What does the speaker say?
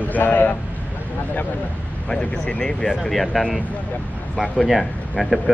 Maju ke sini biar kelihatan makonya, ngadep ke.